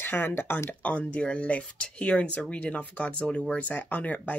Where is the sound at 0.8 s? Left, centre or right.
Left.